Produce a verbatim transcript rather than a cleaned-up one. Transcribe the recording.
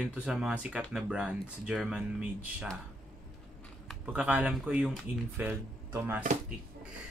Ito sa mga sikat na brands, German made siya. Pagkakalam ko yung Infeld Thomastik.